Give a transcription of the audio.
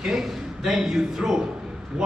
Okay, then you throw.